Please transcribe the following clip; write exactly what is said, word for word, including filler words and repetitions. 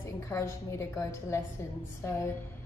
Encouraged me to go to lessons. So.